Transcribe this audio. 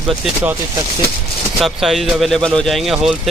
32, 34, 36 सब size available हो जाएंगे। होलसेल।